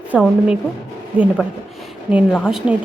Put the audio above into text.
Sound మీకు వినపడదు. నేను లాస్ట్ అయితే.